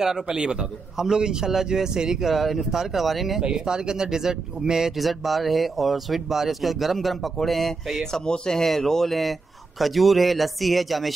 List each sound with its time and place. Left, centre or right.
0.0 s a man's voice: centre
3.4 s speech: centre